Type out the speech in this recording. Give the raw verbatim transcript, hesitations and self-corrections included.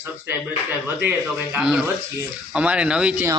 Subscribe બબસ્ક્રાઈબ વધે તો કંઈક આગળ વધીએ. અમારે નવી.